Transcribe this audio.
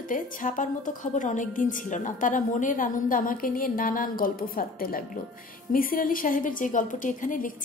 ছাপার মতো খবর অনেকদিন ছিল না। তারা মনের আনন্দে আমাকে নিয়ে নানান গল্প ফাঁদতে লাগলো। মিসির আলী সাহেবের যে গল্পটি এখানে লিখছি।